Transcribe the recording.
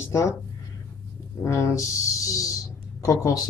Z kokosem.